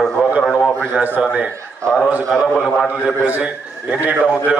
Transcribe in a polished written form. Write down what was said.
డ్వాక్రా రుణమాఫీ చేస్తానని ఆ రోజు కలబొల్లి మాటలు చెప్పేసి ఇంటింటా ఉద్యోగం.